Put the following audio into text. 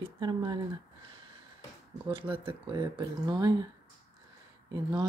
Нормально. Горло такое больное. И нос.